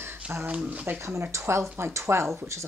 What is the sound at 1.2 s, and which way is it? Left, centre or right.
Speech, right.